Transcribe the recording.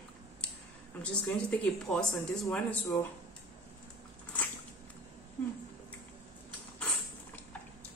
I'm just going to take a pause on this one as well.